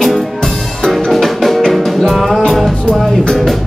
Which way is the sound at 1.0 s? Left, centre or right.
Centre.